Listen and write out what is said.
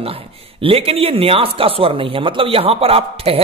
है, लेकिन ये न्यास का स्वर नहीं है, मतलब यहां पर आप ठहर।